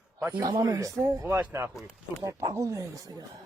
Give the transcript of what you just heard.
নামানো হয়েছে। Власть нахуй, суки. পাগল হয়ে গেছে।